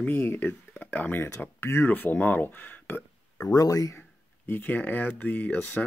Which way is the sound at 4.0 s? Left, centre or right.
Left.